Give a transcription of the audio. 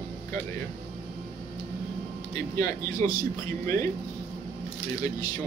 mon cas d'ailleurs, eh bien, ils ont supprimé les rééditions.